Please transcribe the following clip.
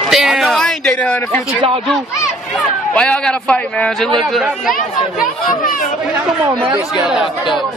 Damn. I know I ain't dating her in the future. That's what y'all do. Why y'all gotta fight, man? Just look good. Come on, man. Bitch got locked up.